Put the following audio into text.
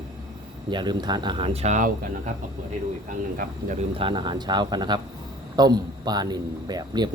อย่าลืมทานอาหารเช้ากันนะครับเอาเปิดให้ดูอีกครั้งหนึ่งครับ อย่าลืมทานอาหารเช้ากันนะครับ ต้มปลานิลแบบเรียบ